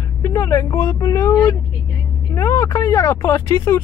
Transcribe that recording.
You're not letting go of the balloon. Yank it, yank it. No, I can't. I gotta pull our teeth out.